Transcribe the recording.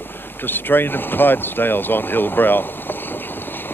To strain of Clydesdales on Hillbrow.